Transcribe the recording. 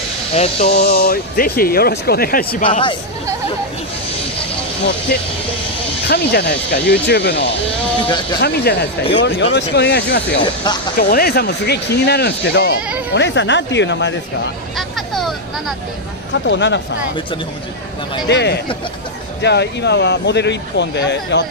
ぜひよろしくお願いします。もう神じゃないですか、YouTube の。神じゃないですか。よろしくお願いしますよ。お姉さんもすげえ気になるんですけど、お姉さんなんていう名前ですか？あ、加藤奈々って言います。加藤奈々さん。めっちゃ日本人。名前で、じゃあ今はモデル一本でやっ